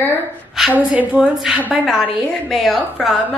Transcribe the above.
I was influenced by Maddie Mayo from